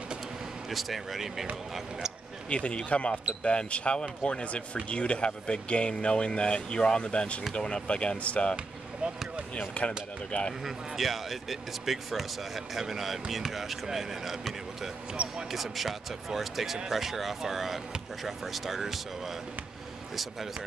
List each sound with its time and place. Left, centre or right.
0.7 s speech: centre
2.5 s speech: left
9.0 s basketball bounce: right
9.6 s speech: left
10.6 s speech: centre
15.2 s speech: right
15.5 s speech: centre